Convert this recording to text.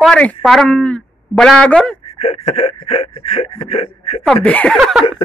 Pare, parang balagon. Tabi.